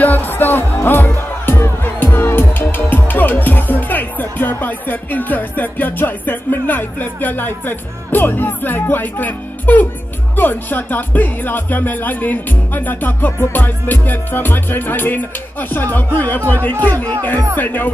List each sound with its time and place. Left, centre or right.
0.0 s music: left
8.9 s speech: left